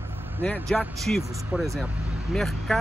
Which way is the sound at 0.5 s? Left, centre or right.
Centre.